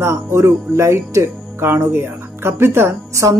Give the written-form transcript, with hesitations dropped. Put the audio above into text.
ഒരു ലൈറ്റ് കാണുകയാണ്. കപ്പിത്താൻ.